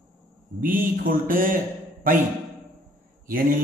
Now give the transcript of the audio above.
B equal to pi எனில்.